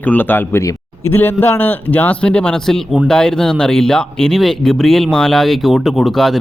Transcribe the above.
താല്പര്യം. ഇതിലെന്താണ് ജാസ്മിന്റെ മനസ്സിൽ ഉണ്ടായിരുന്നതെന്നറിയില്ല. Anyway, Gabriel മാലാഖയ്ക്ക് vote കൊടുക്കാതിരുന്നത്.